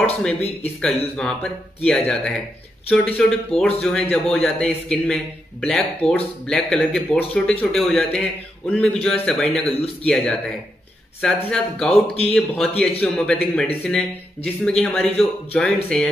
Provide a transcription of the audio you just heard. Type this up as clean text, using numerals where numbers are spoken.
में भी इसका यूज वहां पर किया जाता है। छोटे छोटे पोर्स जो हैं जब हो जाते हैं स्किन में, black pores, black colour के पोर्स छोटे छोटे हो जाते हैं, उनमें भी जो है सबाइना का यूज किया जाता है। साथ ही साथ गाउट की ये बहुत ही अच्छी होम्योपैथिक मेडिसिन है, जिसमें कि हमारी जो जॉइंट्स हैं।